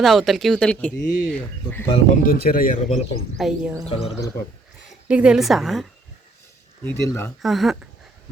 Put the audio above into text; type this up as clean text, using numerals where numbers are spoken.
అవతలకి ఇవతలకి. అది బలపం దుంచారా, ఎర్ర బలపం. అయ్యో. కలర్ బలపం. నీకు తెలుసా? నీకు తెలుదా? ఆహా.